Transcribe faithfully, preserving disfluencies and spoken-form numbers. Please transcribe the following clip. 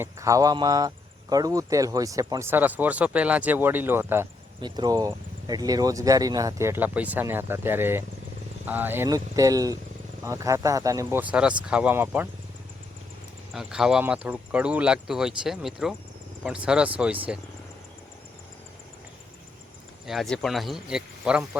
ખાવામાં કડવું તેલ હોય છે, પણ સરસ. વર્ષો પહેલાં જે વડીલો હતા મિત્રો, એટલી રોજગારી ન હતી, એટલા પૈસા ન હતા, ત્યારે એનું જ તેલ ખાતા હતા અને બહુ સરસ ખાવામાં પણ, ખાવામાં થોડુંક કડવું લાગતું હોય છે મિત્રો, પણ સરસ હોય છે. એ આજે પણ અહીં એક પરંપરા.